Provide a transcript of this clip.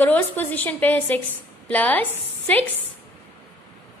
Crore position पे है 6 plus 6।